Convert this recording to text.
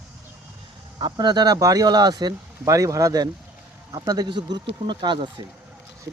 আপনারা যারা বাড়িওয়ালা আছেন, বাড়ি ভাড়া দেন, আপনাদের কিছু গুরুত্বপূর্ণ কাজ আছে।